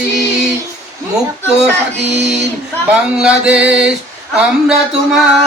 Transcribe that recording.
মুক্ত স্বাধীন বাংলাদেশ আমরা তোমার।